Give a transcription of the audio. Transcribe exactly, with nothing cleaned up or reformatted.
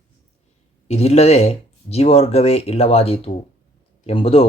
ಇದಿಲ್ಲದೆ ಜೀವವರ್ಗವೇ ಇಲ್ಲವಾದೀತು ಎಂಬುದು.